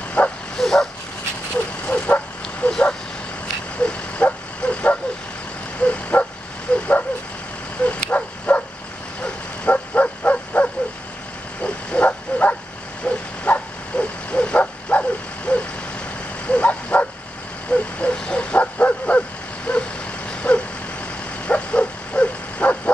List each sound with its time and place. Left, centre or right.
0.2 s bow-wow: left
0.6 s bow-wow: centre
1.9 s bow-wow: left
2.6 s vehicle: centre
3.8 s bow-wow: left
6.7 s a sound: centre
7.8 s bow-wow: left
19.7 s vehicle: centre
21.5 s bow-wow: centre